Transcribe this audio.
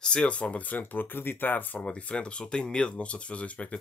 ser de forma diferente, por acreditar de forma diferente. A pessoa tem medo de não satisfazer as expectativas.